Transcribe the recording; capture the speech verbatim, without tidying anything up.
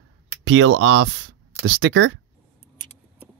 Peel off the sticker.